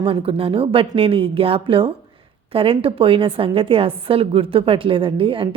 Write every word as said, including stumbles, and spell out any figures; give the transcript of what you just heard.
అనుకున్నాను. బట్ నేను ఈ గ్యాప్లో కరెంటు పోయిన సంగతి అస్సలు గుర్తుపట్టలేదండి. అంటే.